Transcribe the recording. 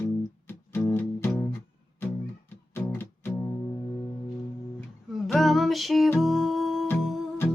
ဘာမှမရှိဘူး။